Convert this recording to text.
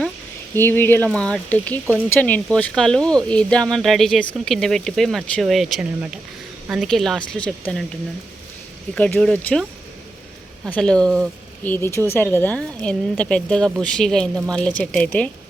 ఈ వీడియోలో మాటుకి కొంచెం నేను పోషకాలు ఇద్దామని రెడీ చేసుకుని కింద పెట్టిపోయి మర్చిపోయి వచ్చాను అనమాట. అందుకే లాస్ట్లో చెప్తానంటున్నాను. ఇక్కడ చూడొచ్చు, అసలు ఇది చూసారు కదా ఎంత పెద్దగా బుషీగా అయిందో మల్లె చెట్టు అయితే.